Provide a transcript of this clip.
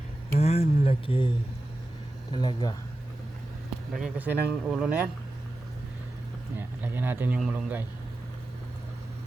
Ah, laki. Talaga. Laki kasi ng ulo na yan. Yan, lagyan natin yung malunggay.